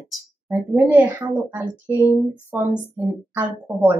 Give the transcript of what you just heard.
Right? When a haloalkane forms an alcohol,